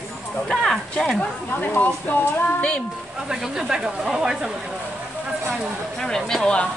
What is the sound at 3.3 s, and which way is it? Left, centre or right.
Speech, centre.